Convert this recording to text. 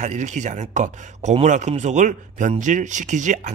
잘 일으키지 않을 것, 고무나 금속을 변질시키지 않을.